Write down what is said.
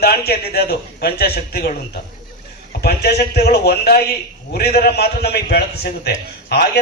ಹೊಂದಾಣಿಕೆಯಲ್ಲಿದೆ ಅದು ಪಂಚಶಕ್ತಿಗಳು ಅಂತ. ಆ ಪಂಚಶಕ್ತಿಗಳು ಒಂದಾಗಿ ಉರಿದರೆ ಮಾತ್ರ ನಮಗೆ ಬೆಳಕು ಸಿಗುತ್ತೆ. ಹಾಗೆ.